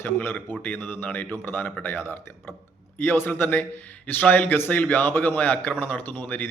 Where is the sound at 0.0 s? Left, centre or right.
Left.